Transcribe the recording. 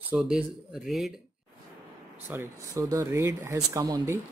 So this red, sorry, so the red has come on the